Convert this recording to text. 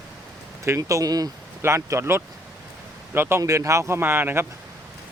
ถึงตรงลานจอดรถ เราต้องเดินเท้าเข้ามานะครับ